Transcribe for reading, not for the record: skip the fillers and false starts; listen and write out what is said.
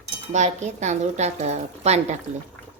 बारके तांदूळ पाणी टाकले.